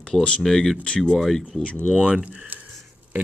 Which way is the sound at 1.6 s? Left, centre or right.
Left.